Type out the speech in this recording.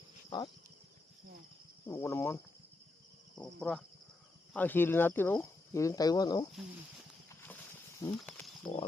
Ay. Ano ko naman. Okra. Ay, sili natin, oh. Sili Taiwan, oh.